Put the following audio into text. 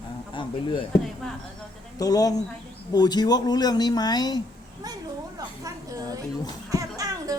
อ้างไปเรื่อย ก็เลยว่าเราจะได้ ตกลงปู่ชีวกรู้เรื่องนี้ไหม ไม่รู้หรอกท่านเอ๋ย ไม่รู้ แอบอ้างเล